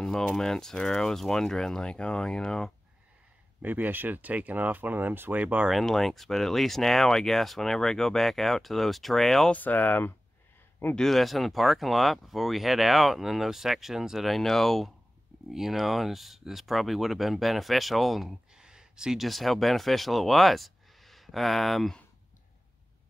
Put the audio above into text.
Moments where I was wondering, like, oh, you know, maybe I should have taken off one of them sway bar end links. But at least now, I guess, whenever I go back out to those trails, I can do this in the parking lot before we head out, and then those sections that I know, you know, this probably would have been beneficial, and see just how beneficial it was.